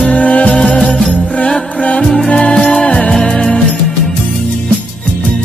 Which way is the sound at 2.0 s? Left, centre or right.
Centre.